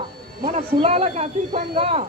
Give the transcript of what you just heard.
మన కులాలకు అతీతంగా.